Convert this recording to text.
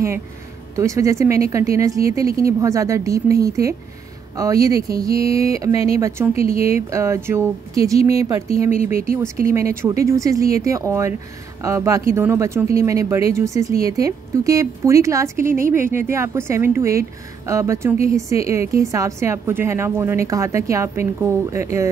हैं, तो इस वजह से मैंने कंटेनर्स लिए थे, लेकिन ये बहुत ज़्यादा डीप नहीं थे। और ये देखें, ये मैंने बच्चों के लिए जो केजी में पढ़ती है मेरी बेटी, उसके लिए मैंने छोटे जूसेस लिए थे और बाकी दोनों बच्चों के लिए मैंने बड़े जूसेस लिए थे, क्योंकि पूरी क्लास के लिए नहीं भेजने थे आपको। 7 to 8 बच्चों के हिस्से के हिसाब से आपको जो है ना वो उन्होंने कहा था कि आप इनको।